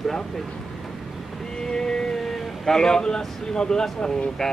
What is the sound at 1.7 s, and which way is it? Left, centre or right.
Music, left.